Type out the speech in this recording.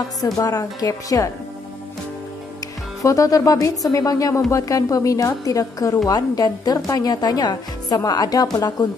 Sebarang caption. Foto terbabit sememangnya membuatkan peminat tidak keruan dan tertanya-tanya sama ada pelakon.